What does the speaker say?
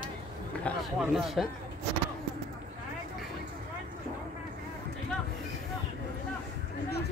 Pass ቢነሳ።